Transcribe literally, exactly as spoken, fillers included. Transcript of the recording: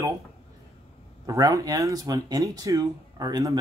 The round ends when any two are in the middle.